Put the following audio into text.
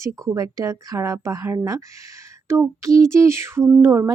খুব একটা খারাপ পাহাড় না। তো কি যে সুন্দর।